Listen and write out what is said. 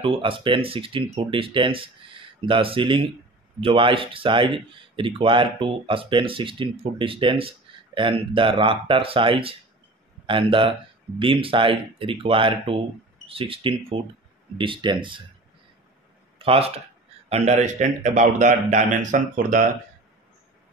To span 16-foot distance, the ceiling joist size required to span 16-foot distance, and the rafter size and the beam size required to 16-foot distance. First, understand about the dimension for the